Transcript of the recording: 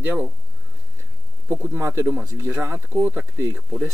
Dělo. Pokud máte doma zvířátko, tak ty jejich